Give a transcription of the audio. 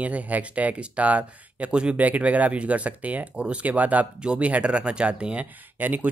जैसे hashtag, star या कुछ भी ब्रैकेट वगैरह आप यूज कर सकते हैं। और उसके बाद आप जो भी हेडर रखना चाहते हैं, यानी कुछ।